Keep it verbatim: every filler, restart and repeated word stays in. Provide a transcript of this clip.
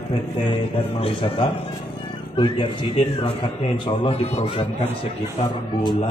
P T Dharma Wisata. Ujar Sidin berangkatnya insya Allah diprogramkan sekitar bulan.